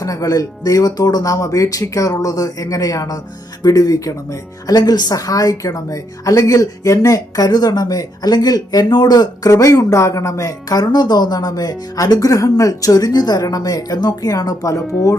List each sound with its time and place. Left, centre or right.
0.0 s a woman's voice: left
9.5 s a woman's voice: left